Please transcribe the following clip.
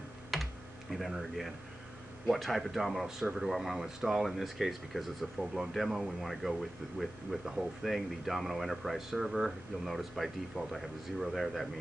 Hit enter again. What type of Domino server do I want to install? In this case, because it's a full-blown demo, we want to go with the whole thing, the Domino Enterprise Server. You'll notice by default I have a 0 there. That means